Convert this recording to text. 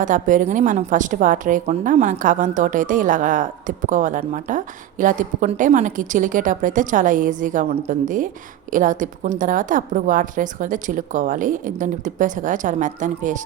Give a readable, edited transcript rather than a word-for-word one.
ఆ పెరుగుని మనం ఫస్ట్ వాటర్ వేయకుండా మనం కవంతో అయితే ఇలాగా తిప్పుకోవాలన్నమాట. ఇలా తిప్పుకుంటే మనకి చిలికేటప్పుడు అయితే చాలా ఈజీగా ఉంటుంది. ఇలా తిప్పుకున్న తర్వాత అప్పుడు వాటర్ వేసుకొని అయితే చిలుక్కోవాలి. దాన్ని తిప్పేసాక చాలా మెత్తని పేస్ట్.